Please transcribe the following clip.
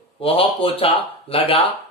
वह पोछा लगा।